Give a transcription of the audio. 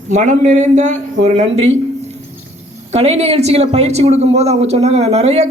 மனம் நிறைந்த ஒரு நன்றி. கலை நிகழ்ச்சிகளை பயிற்சி கொடுக்கும்போது அவங்க சொன்னாங்க, நான் நிறைய.